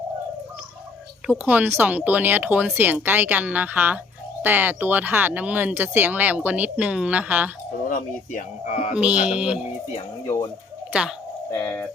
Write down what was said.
ทุกคนสองตัวเนี้ยโทนเสียงใกล้กันนะคะ แต่ตัวถาดน้ำเงินจะเสียงแหลมกว่านิดนึงนะคะ ตัวนู้นเรามีเสียง มี ตัวถาดน้ำเงินมีเสียงโยน จ้ะ แต่